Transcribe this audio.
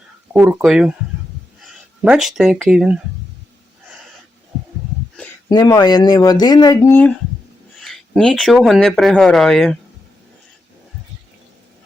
Куркою. Бачите, який він? Немає ні води на дні, нічого не пригорає.